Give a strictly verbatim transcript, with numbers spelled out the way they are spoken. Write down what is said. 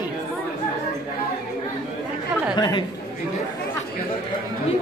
Colour.